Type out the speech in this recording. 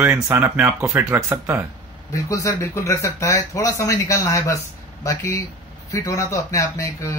इंसान अपने आप को फिट रख सकता है? बिल्कुल सर, बिल्कुल रख सकता है। थोड़ा समय निकालना है बस, बाकी फिट होना तो अपने आप में एक।